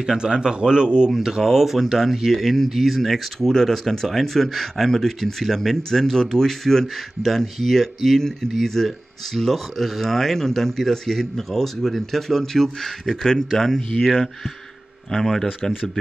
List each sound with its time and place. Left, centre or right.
0.0 s speech: centre
1.1 s speech: centre
15.0 s speech: centre